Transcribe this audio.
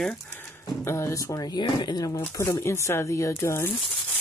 This one right here, and then I'm going to put them inside the gun.